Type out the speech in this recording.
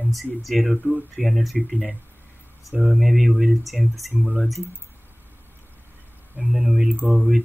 See 0 to 359. So maybe we'll change the symbology and then we'll go with